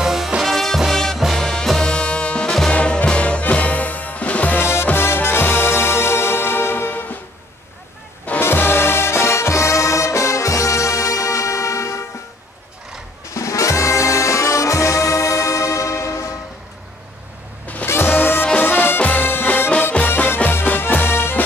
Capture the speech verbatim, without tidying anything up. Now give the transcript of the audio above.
(no speech)